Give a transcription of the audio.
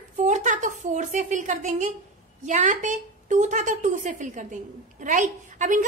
4 था तो 4 से फिल कर देंगे, यहाँ पे 2 था तो 2 से फिल कर देंगे, राइट। अब इनका